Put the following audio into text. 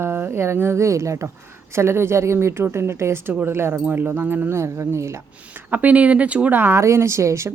ഇറങ്ങുകയില്ല കേട്ടോ. ചിലർ വിചാരിക്കും ബീട്രൂട്ടിന്റെ ടേസ്റ്റ് കൂടുതൽ ഇറങ്ങുമല്ലോ, അങ്ങനെയൊന്നും ഇറങ്ങുകയില്ല. അപ്പോൾ ഇനി ഇതിന്റെ ചൂടാറിയതിന് ശേഷം